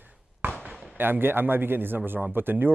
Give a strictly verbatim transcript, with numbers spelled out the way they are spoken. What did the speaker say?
I'm get, I might be getting these numbers wrong, but the newer